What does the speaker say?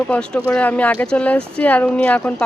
কষ্ট করে আমি আগে চলে এসেছি আর উনি এখন।